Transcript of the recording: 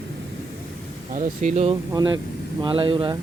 আরও ছিল অনেক মালায়ুরা।